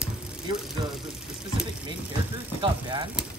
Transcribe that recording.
The specific main characters, they got banned.